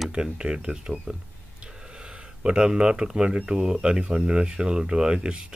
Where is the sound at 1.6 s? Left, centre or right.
Centre.